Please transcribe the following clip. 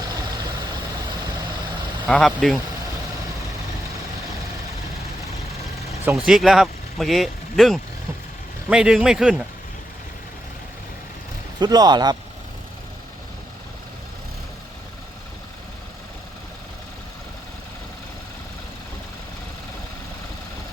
เอาครับดึง ส่งซิกแล้วครับ เมื่อกี้ดึง ไม่ดึงไม่ขึ้น ชุดล่อแล้วครับ